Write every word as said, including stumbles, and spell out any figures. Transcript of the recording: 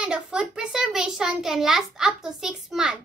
Of food preservation can last up to six months.